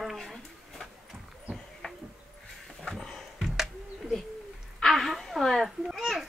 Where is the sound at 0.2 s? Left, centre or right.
Centre.